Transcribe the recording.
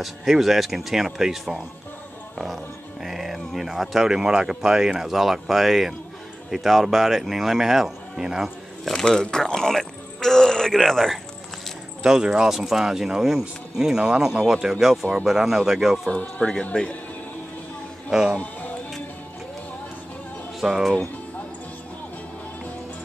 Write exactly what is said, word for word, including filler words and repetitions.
He was asking ten a piece for 'em. Um, and, you know, I told him what I could pay, and that was all I could pay, and he thought about it, and he let me have 'em, you know. Got a bug crawling on it. Ugh, get out of there. Those are awesome finds, you know. You know, I don't know what they'll go for, but I know they go for a pretty good bit. Um, so.